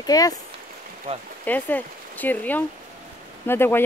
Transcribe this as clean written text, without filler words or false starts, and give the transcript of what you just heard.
¿Qué es? ¿Cuál? Ese chirrión. No es de guayaba.